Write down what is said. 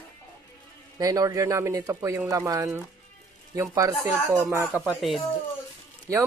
Na in-order namin, ito po yung laman. Yung parcel po, mga kapatid. Yung